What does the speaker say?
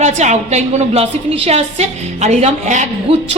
আছে, আউটলাইন কোনো গ্লসি ফিনিশে আসছে। আর এইরকম এক গুচ্ছ।